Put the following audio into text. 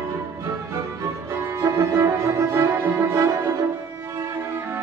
(no speech)